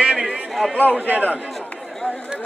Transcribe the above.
Aplauz jedan.